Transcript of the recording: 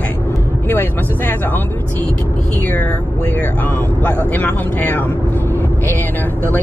Okay. Anyways, my sister has her own boutique here where, like in my hometown, and the lady